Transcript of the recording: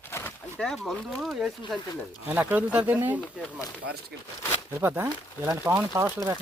అంటే మందు వేసిన సంచి అండి అది. నేను ఎక్కడ వదులుతారు దీన్ని? ఫారెస్ట్కి వెళ్ళిపోద్దా? ఇలాంటి పాముని ఫారెస్ట్లో.